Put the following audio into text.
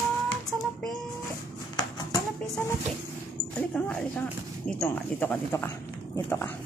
Salapi. Salapi, salapi. Halika nga, halika nga. Dito nga, dito ka, dito ka. Dito ka.